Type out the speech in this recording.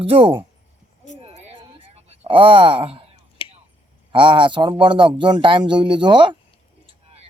જો હા હા હા, સોણ બોણ નોખજો ને ટાઈમ જોઈ લેજો હો.